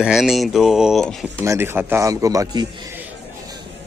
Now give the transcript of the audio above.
है नहीं तो मैं दिखाता आपको। बाकी।